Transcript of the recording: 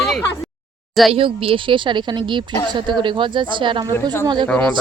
যাই হোক, বিয়ে শেষ, আর এখানে গিফট রিক্সাতে করে ঘর যাচ্ছে, আর আমরা প্রচুর মজা করেছি।